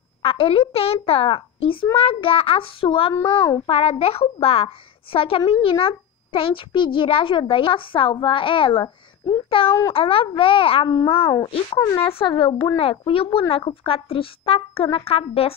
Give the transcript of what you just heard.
Ele tenta esmagar a sua mão para derrubar, só que a menina tenta pedir ajuda e ela salva ela. Então ela vê a mão e começa a ver o boneco, e o boneco fica triste, tacando a cabeça.